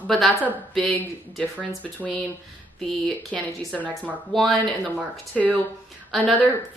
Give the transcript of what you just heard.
But that's a big difference between the Canon G7X Mark I and the Mark II. Another